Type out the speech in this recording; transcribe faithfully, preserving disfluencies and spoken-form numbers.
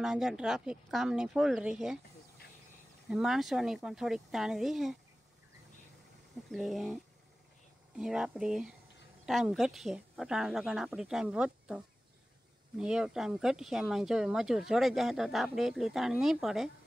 આજે ટ્રાફિક કામની ફૂલ રહી, માણસોની પણ થોડીક તાણ રહી, એટલે હવે આપણી ટાઈમ ઘટીએ. અટાણ લગન આપણી ટાઈમ વધતો ને એવો ટાઈમ ઘટીએ. એમાં જો મજૂર જોડે જાય તો આપણે એટલી તાણ નહીં પડે.